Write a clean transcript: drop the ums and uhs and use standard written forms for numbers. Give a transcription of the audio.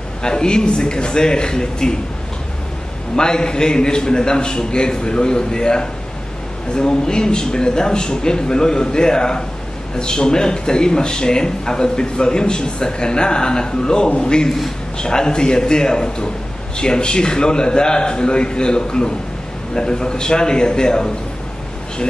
האם זה כזה החלטי? ומה יקרה אם יש בן אדם שוגג ולא יודע? אז הם אומרים שבן אדם שוגג ולא יודע, אז שומר קטעים השם, אבל בדברים של סכנה אנחנו לא אומרים שאל תיידע אותו, שימשיך לא לדעת ולא יקרה לו כלום, אלא בבקשה לידע אותו.